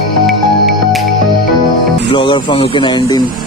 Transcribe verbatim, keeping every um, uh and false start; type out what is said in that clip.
Blogger from U K nineteen.